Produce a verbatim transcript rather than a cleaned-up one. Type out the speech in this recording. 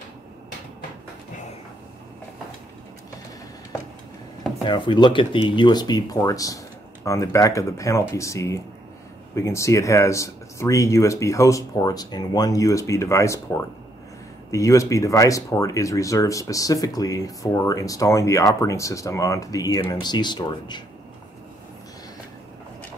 Now if we look at the U S B ports on the back of the panel P C, we can see it has three U S B host ports and one U S B device port. The U S B device port is reserved specifically for installing the operating system onto the E M M C storage.